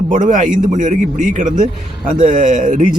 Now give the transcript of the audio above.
போடவே 5 மணி வரைக்கும் இப்படியே கிடந்து அந்த ரீச்.